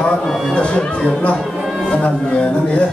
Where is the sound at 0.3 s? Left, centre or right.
Centre.